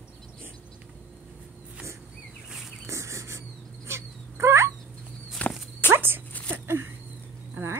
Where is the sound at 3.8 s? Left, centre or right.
Right.